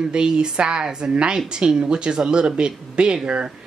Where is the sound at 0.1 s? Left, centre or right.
Centre.